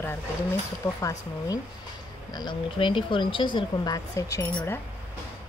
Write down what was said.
இருக்குது. இதுவுமே super fast moving. நல்லா உங்களுக்கு 24 இன்ச்சஸ் இருக்கும் பேக் சைட் செயினோட.